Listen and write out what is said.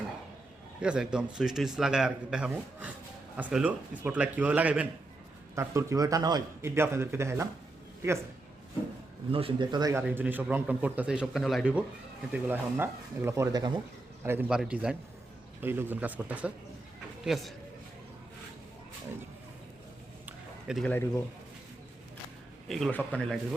ঠিক আছে, একদম সুইচ টুইচ লাগায় আর কি দেখামু। আজকে হলো স্পট লাইট কীভাবে লাগাইবেন, তার তোর কীভাবে টানা হয়, এটা আপনাদেরকে দেখাইলাম, ঠিক আছে। নরসিংদী একটা জায়গা, আর এই জন্য সব রং টং করতেছে, এইসব কেন লাইট হইব, কিন্তু এগুলো এখন না, এগুলো পরে দেখামু। আর একদিন বাড়ির ডিজাইন, ওই লোকজন কাজ করতেছে, ঠিক আছে। এদিকে লাইট হইব, এইগুলো সবখানে লাইট হইব।